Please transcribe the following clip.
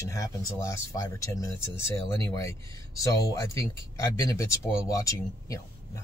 Happens the last 5 or 10 minutes of the sale anyway. So I think I've been a bit spoiled watching, you know, not